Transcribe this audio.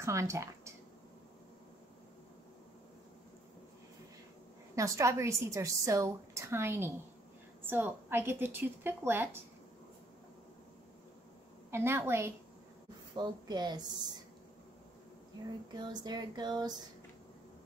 Contact. Now strawberry seeds are so tiny. So I get the toothpick wet, and that way, focus. There it goes, there it goes.